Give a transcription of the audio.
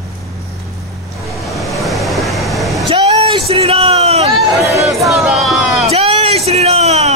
Jai Shriram, Jai Shriram.